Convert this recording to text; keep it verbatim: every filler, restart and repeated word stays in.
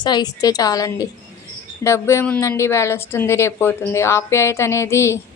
ఇస్తే చాలండి. డబ్బు ఏముందండి, ఇవాళ వస్తుంది రేపు పోతుంది. ఆప్యాయత అనేది.